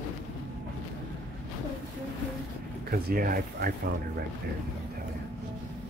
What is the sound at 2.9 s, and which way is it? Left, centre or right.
Speech, right.